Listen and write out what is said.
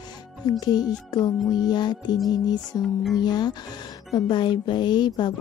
Hwnkhe iko muya, tinini chwng muya bai bai babu.